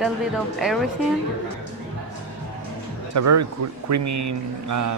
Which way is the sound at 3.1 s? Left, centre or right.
Right.